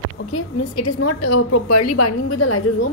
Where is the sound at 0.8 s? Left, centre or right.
Left.